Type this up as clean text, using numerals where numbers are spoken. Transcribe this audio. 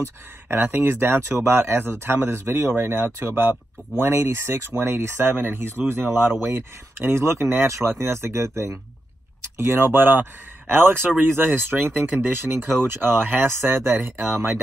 And I think he's down to about, as of the time of this video right now, to about 186, 187, and he's losing a lot of weight, and he's looking natural. I think that's the good thing, you know. But Alex Ariza, his strength and conditioning coach, has said that